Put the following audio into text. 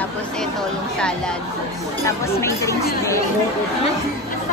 Tapos ito yung salad. Tapos may drinks din.